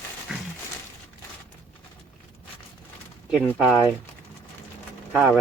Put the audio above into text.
กินตาย ฆ่า